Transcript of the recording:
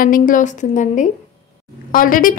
రన్నింగ్లో వస్తుందండి. ఆల్రెడీ.